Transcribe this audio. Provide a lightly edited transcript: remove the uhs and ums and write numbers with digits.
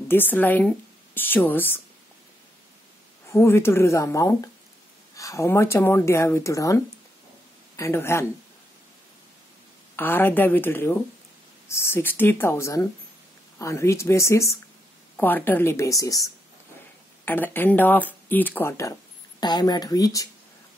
This line shows who withdrew the amount, how much amount they have withdrawn, and when. Aradhya withdrew 60,000 on which basis? Quarterly basis. At the end of each quarter, time at which